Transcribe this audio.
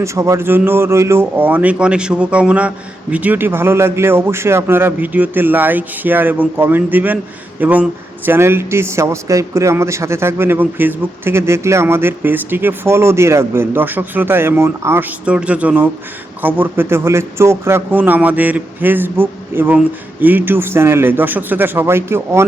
সবার জন্য রইল অনেক অনেক শুভকামনা। ভিডিওটি ভালো লাগলে অবশ্যই আপনারা ভিডিওতে লাইক, শেয়ার এবং কমেন্ট দিবেন এবং চ্যানেলটি সাবস্ক্রাইব করে আমাদের সাথে থাকবেন এবং ফেসবুক থেকে দেখলে আমাদের পেজটিকে ফলো দিয়ে রাখবেন। দর্শক শ্রোতা, এমন আশ্চর্যজনক খবর পেতে হলে চোখ রাখুন আমাদের ফেসবুক এবং ইউটিউব চ্যানেলে। দর্শক শ্রোতা, সবাইকে অনেক।